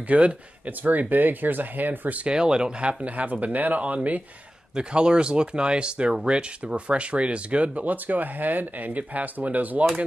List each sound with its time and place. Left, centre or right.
0.0 s speech: right
2.2 s speech: centre
4.7 s speech: centre